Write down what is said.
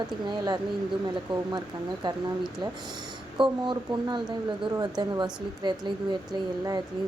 பார்த்திங்கன்னா எல்லாருமே இந்து மேலே கோவமாக இருக்காங்க. கருணா வீட்டில் கோவமாக ஒரு பொண்ணால் தான் இவ்வளோ தூரம் வந்து அந்த வசூலிக்கிற இடத்துல இது இடத்துல எல்லா இடத்துலையும்.